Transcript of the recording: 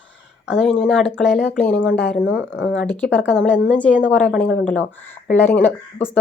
അത് കഴിഞ്ഞ് പിന്നെ അടുക്കളയിൽ ക്ലീനിങ് ഉണ്ടായിരുന്നു. അടുക്കി പെറുക്കാൻ നമ്മളെന്നും ചെയ്യുന്ന കുറേ പണികളുണ്ടല്ലോ. പിള്ളേരിങ്ങനെ പുസ്തകം.